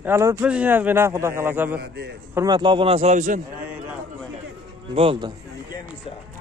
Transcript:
Alib o'tmiz bina, xudo xohlasa bir hurmatli obunachilar uchun. Bo'ldi.